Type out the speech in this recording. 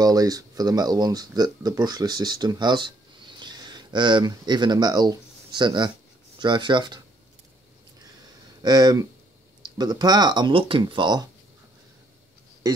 All these for the metal ones that the brushless system has. Even a metal centre drive shaft. But the part I'm looking for is